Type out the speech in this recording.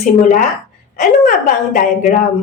Simula, ano nga ba ang diagram?